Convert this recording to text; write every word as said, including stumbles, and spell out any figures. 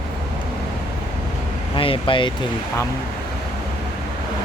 ให้ไปถึงปั๊ม